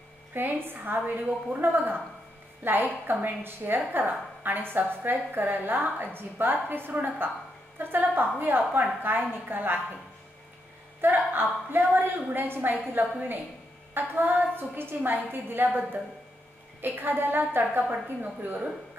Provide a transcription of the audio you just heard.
Friends, हा video पूर्ण बघा, like, comment, share करा आणि सबस्क्राईब करायला अजिबात विसरू नका. तर चला पाहूया आपण काय निकाल आहे. तर आपल्यावरील गुन्ह्याची माहिती लपविणे अथवा चुकीची माहिती दिल्याबद्दल एखाद्याला तडकाफडकी नोकरीवरून